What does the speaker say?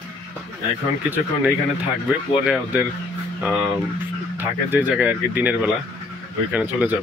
এখন কিছুক্ষণ এইখানে থাকবে, পরে ওদের থাকে যে জায়গায় আর কি দিনের বেলা ওইখানে চলে যাবে।